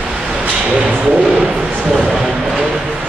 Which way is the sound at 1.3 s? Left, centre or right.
Centre.